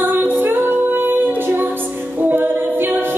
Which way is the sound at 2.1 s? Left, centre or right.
Right.